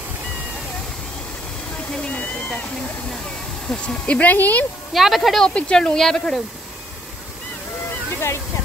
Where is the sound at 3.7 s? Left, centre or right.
Centre.